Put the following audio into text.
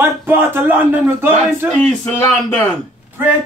What part of London we going to? That's East London. Pray.